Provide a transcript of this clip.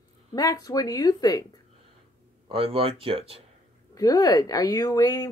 Max, what do you think? I like it. Good. Are you waiting